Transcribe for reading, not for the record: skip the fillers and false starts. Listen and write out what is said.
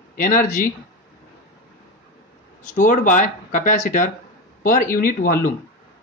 Energy stored by capacitor per unit volume.